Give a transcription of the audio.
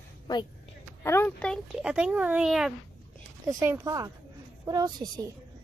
Like, I think we only have the same pop. What else you see?